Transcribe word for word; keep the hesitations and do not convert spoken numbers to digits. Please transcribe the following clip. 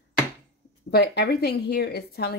But everything here is telling